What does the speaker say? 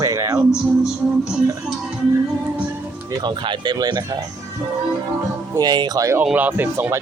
เพลงแล้ว มีของขายเต็มเลยนะครับ ไงขอให้องค์รอ10ทรงพระ